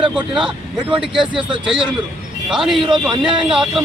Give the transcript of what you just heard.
కొట్టినా ఎటువంటి కేసు చెయ్యరు మీరు. కానీ ఈరోజు అన్యాయంగా ఆక్రమణ.